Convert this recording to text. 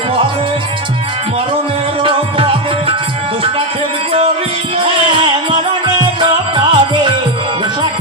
পরে, মরণের পরে দোষটা খেদ করিলে। মরণের পরে। দোষা।